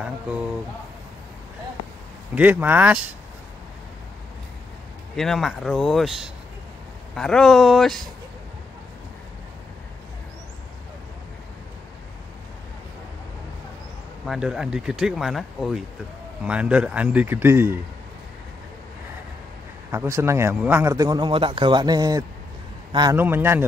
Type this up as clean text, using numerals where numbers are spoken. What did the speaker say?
Kangkung. Nggih, Mas. Ini Mak Rus. Mak Rus. Mandor Andi Gede kemana? Oh itu, Mandor Andi Gede. Aku seneng ya, wah ngerti ngono mau tak gawane anu menyan ya.